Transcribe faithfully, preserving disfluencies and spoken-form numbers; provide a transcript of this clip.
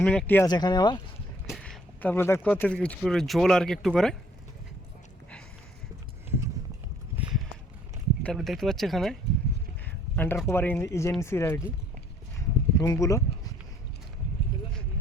একটি আছে এখানে আবার। তারপরে দেখতে পাচ্ছি কিছু করে জল আর কি একটু করে। তারপর দেখতে পাচ্ছি এখানে আন্ডার কভার এজেন্সির আর কি রুমগুলো।